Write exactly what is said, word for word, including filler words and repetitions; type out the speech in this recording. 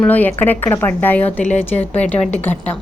ఎక్కడెక్కడ పడ్డాయో తెలియజెప్పేటువంటి ఘట్టం.